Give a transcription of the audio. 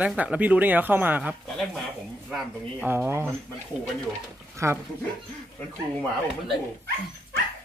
แล้วพี่รู้ได้ไงว่าเข้ามาครับ ตอนแรกหมาผมล่ามตรงนี้ไง อ๋อ มันขู่กันอยู่ ครับ มันขู่หมาผมมันขู่